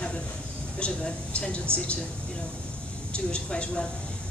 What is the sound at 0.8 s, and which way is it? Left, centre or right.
Speech, left.